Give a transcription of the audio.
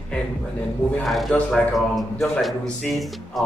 And then moving high, just like you will see.